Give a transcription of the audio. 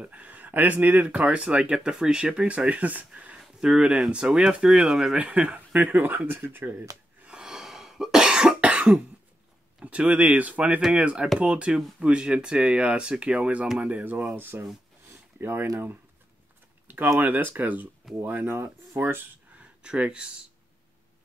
I just needed cards to like get the free shipping, so I just threw it in. So we have three of them if anyone wants to trade. Two of these. Funny thing is, I pulled two Bujintei Tsukiyomis on Monday as well, so you already know. Got one of this because why not? Force Tricks.